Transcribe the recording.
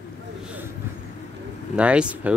Nice.